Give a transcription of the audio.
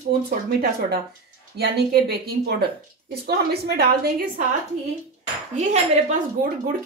Spoon मीठा soda यानी कि बेकिंग पाउडर, इसको हम इसमें डाल देंगे। साथ ही ये है मेरे पास गुड़। गुड़।